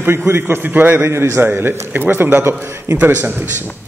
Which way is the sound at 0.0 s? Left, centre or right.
Right.